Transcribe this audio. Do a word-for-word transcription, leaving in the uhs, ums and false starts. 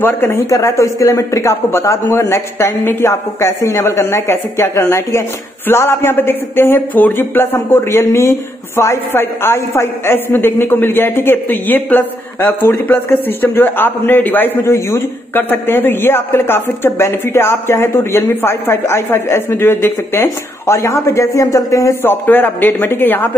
Work नहीं कर रहा है, तो इसके लिए मैं ट्रिक आपको बता दूंगा नेक्स्ट टाइम में कि आपको कैसे इनेबल करना है, कैसे क्या करना है, ठीक है। फिलहाल आप यहाँ पे देख सकते हैं four G plus हमको Realme five five i five S में देखने को मिल गया है, ठीक है। तो ये plus four G plus का सिस्टम जो है आप अपने डिवाइस में जो यूज कर सकते हैं, तो ये आपके लिए काफी अच्छा बेनिफिट है। आप चाहे तो Realme five five i five S में जो है देख सकते हैं। और यहाँ पे जैसे हम चलते हैं सॉफ्टवेयर अपडेट में, ठीक है, यहाँ पे।